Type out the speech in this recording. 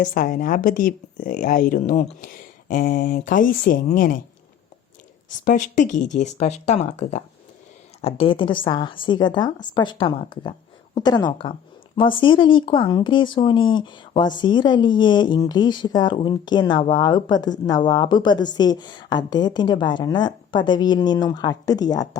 സേനാപതി ആയിരുന്നു. കൈസെ എങ്ങനെ? സ്പഷ്ട കീജിയെ, സ്പഷ്ടമാക്കുക. അദ്ദേഹത്തിന്റെ സാഹസികത സ്പഷ്ടമാക്കുക. ഉത്തരം നോക്കാം. വസീർ അലിക്കു അംഗ്രേസോനെ, വസീർ അലിയെ ഇംഗ്ലീഷുകാർ ഉൻകെ നവാബ് പദ് സെ, അദ്ദേഹത്തിന്റെ ഭരണ പദവിയിൽ നിന്നും ഹട്ട് ദിയാത്ത.